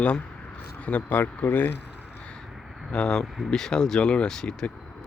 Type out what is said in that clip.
এখানে পার্ক করে বিশাল জলরাশি, এটা।